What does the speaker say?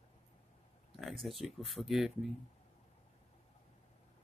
I ask that you could forgive me.